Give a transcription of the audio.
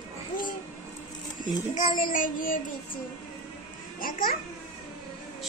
গালে লাগিয়ে দিচ্ছি, দেখো।